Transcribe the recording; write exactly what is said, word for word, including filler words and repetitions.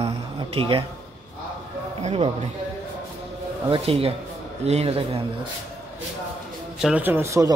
हाँ अब ठीक है। अरे बाप रे, अबे ठीक है, यही ना तक रहने दे बस। चलो चलो सो जाओ।